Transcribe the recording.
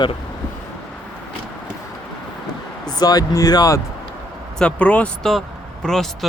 Задній ряд. Це просто, просто.